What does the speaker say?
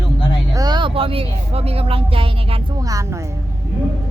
ลุงก็ได้ เออ พอมีกำลังใจในการสู้งานหน่อย